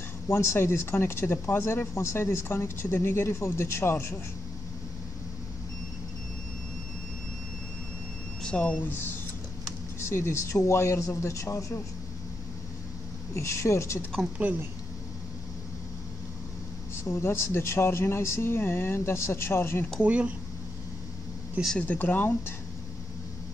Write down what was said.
One side is connected to the positive, one side is connected to the negative of the charger. So you see these two wires of the charger is shorted completely. So that's the charging IC, and that's the charging coil. This is the ground.